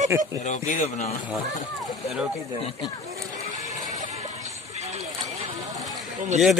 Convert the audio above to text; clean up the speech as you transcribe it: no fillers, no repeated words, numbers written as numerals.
रोकी दे बनाना। रोकी दे। ये।